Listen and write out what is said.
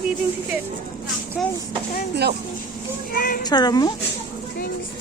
Eating ticket. No. সরামু।